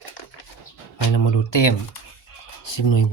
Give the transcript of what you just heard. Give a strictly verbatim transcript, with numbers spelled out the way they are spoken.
ไปเรามาดูแต้ม สิบหน่วย